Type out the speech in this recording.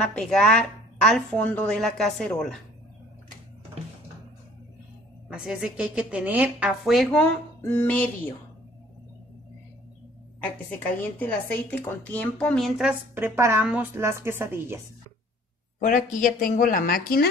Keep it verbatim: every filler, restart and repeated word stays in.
A pegar al fondo de la cacerola. Así es de que hay que tener a fuego medio, a que se caliente el aceite con tiempo mientras preparamos las quesadillas. Por aquí ya tengo la máquina.